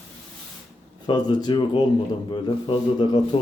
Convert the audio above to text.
Fazla cıvık olmadan böyle, fazla da katı.